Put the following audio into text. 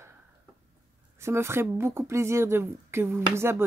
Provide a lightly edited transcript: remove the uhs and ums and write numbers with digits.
Ça me ferait beaucoup plaisir que vous vous abonniez.